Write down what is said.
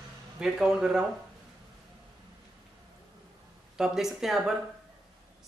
Wait count कर रहा हूँ। तो आप देख सकते हैं यहाँ पर।